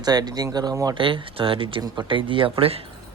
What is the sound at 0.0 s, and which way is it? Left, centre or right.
Speech, centre.